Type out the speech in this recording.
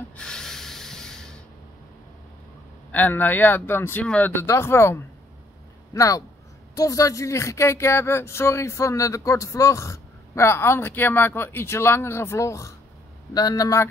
En ja, dan zien we de dag wel. Nou, tof dat jullie gekeken hebben. Sorry van de korte vlog. Maar andere keer maak ik wel ietsje langere vlog. Dan maak